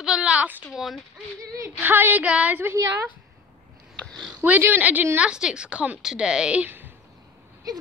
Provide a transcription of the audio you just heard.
The last one. Hiya guys, we're here. We're doing a gymnastics comp today.